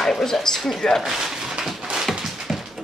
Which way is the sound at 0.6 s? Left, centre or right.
Centre.